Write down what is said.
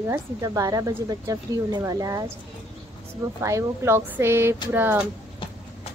सीधा 12 बजे बच्चा फ्री होने वाला है आज। सुबह 5 o'clock से पूरा।